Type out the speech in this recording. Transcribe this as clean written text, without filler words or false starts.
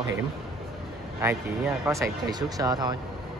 Hiểm. Đây chỉ có sầy trầy xước sơ thôi.